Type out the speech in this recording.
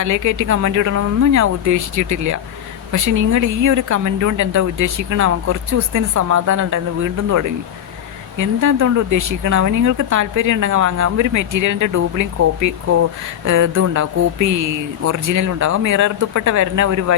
തലയിൽ കയറ്റി കമൻറ്റ് ഇടണമെന്നൊന്നും ഞാൻ ഉദ്ദേശിച്ചിട്ടില്ല. പക്ഷെ നിങ്ങൾ ഈ ഒരു കമൻറ്റ് കൊണ്ട് എന്താ ഉദ്ദേശിക്കണ? അവൻ കുറച്ച് ദിവസത്തിന് സമാധാനം ഉണ്ടായിരുന്നു, വീണ്ടും തുടങ്ങി. എന്താ അതുകൊണ്ട് ഉദ്ദേശിക്കണം? അവൻ നിങ്ങൾക്ക് താല്പര്യം ഉണ്ടെങ്കിൽ വാങ്ങാം. ഒരു മെറ്റീരിയലിന്റെ ഡൂപ്ലിങ് കോപ്പി ഇതും ഉണ്ടാവും, കോപ്പി ഒറിജിനലും ഉണ്ടാവും. മിറർ ദുപ്പട്ട വരുന്ന ഒരു